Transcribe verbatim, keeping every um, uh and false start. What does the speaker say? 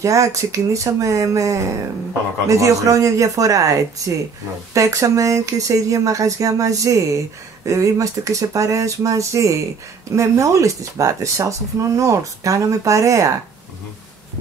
Ξεκινήσαμε με, με δύο χρόνια διαφορά, έτσι. Ναι. Παίξαμε και σε ίδια μαγαζιά μαζί. Είμαστε και σε παρέες μαζί. Με, με όλες τις μπάντες, South of No North, κάναμε παρέα. Mm-hmm.